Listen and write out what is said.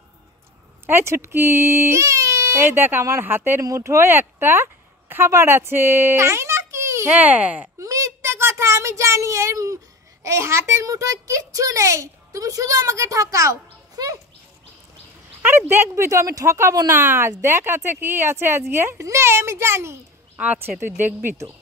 এই ছুটকি, এই দেখ আমার হাতের মুঠোয় একটা খাবার আছে। তাই নাকি? হ্যাঁ। মিথ্যে কথা, আমি জানি এই হাতের মুঠোয় কিচ্ছু নেই, তুমি শুধু আমাকে ঠকাও। আরে দেখবি তো, আমি ঠকাবো না। দেখ আছে কি আছে আজকে। নে, আমি জানি আছে, তুই দেখবি তো।